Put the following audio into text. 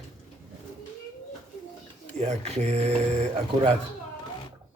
Jak akurat.